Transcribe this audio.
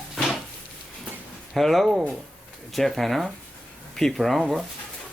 Hello, Japan, people around the world.